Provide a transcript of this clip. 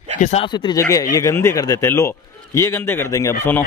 कि साफ सुथरी जगह है, ये गंदे कर देते हैं, लो ये गंदे कर देंगे। अब सुनो।